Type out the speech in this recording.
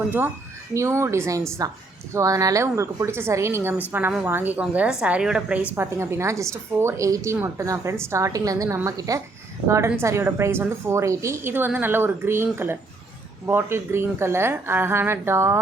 கொஞ்சம் new designs தான். So அதனால் உங்களுக்கு பிடிச்ச சாரியை நீங்கள் மிஸ் பண்ணாமல் வாங்கிக்கோங்க. சாரியோட ப்ரைஸ் பார்த்திங்க அப்படின்னா ஜஸ்ட் 480 மட்டும்தான் ஃப்ரெண்ட்ஸ். ஸ்டார்டிங்லேருந்து நம்மக்கிட்ட காட்டன் சாரியோட ப்ரைஸ் வந்து 480. இது வந்து நல்ல ஒரு green colour, bottle green colour, அழகான.